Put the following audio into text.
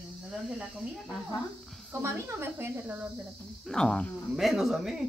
El olor de la comida. Ajá. Como a mí no me ofende el olor de la comida. No. Menos a mí.